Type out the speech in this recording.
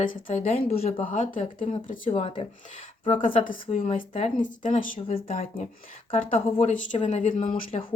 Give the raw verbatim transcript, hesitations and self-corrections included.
В цей день дуже багато і активно працювати, показати свою майстерність і те, на що ви здатні. Карта говорить, що ви на вірному шляху.